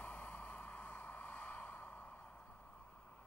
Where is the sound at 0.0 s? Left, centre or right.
Left.